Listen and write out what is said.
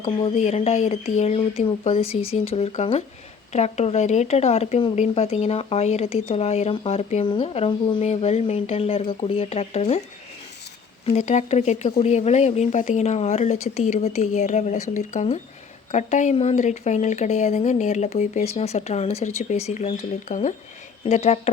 பார்க்கும்போது 2730 சிசின்னு சொல்லியிருக்காங்க. டிராக்டரோட ரேட்டட் ஆர்பிஎம் அப்படின்னு பார்த்தீங்கன்னா 1900 ஆர்பிஎம்ங்க. ரொம்பவுமே வெல் மெயின்டைனில் இருக்கக்கூடிய டிராக்டருங்க. இந்த டிராக்டர் கேட்கக்கூடிய விலை அப்படின்னு பார்த்தீங்கன்னா 6,25,000 விலை சொல்லியிருக்காங்க. கட்டாயமாக அந்த ரேட் ஃபைனல் கிடையாதுங்க. நேரில் போய் பேசினா சற்று அனுசரித்து பேசிக்கலாம்னு சொல்லியிருக்காங்க. இந்த டிராக்டர்.